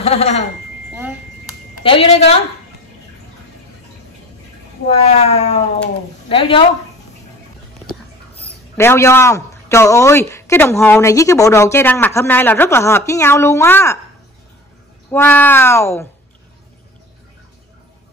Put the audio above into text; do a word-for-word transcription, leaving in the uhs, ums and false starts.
Đeo vô đây con. Wow. Đeo vô. Đeo vô không? Trời ơi, cái đồng hồ này với cái bộ đồ Jade đang mặc hôm nay là rất là hợp với nhau luôn á. Wow.